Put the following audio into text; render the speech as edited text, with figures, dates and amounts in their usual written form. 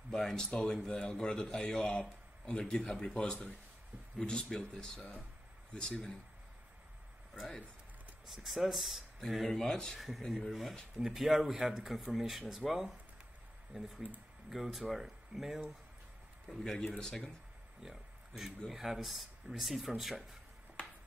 By installing the Algora.io app on their GitHub repository. We just built this this evening. All right. Success. Thank you very much. Thank you very much. In the PR, we have the confirmation as well. And if we go to our mail, Probably gotta give it a second. Yeah, there you go. We have a receipt from Stripe.